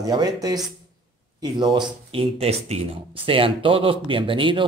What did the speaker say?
Diabetes y los intestinos. Sean todos bienvenidos.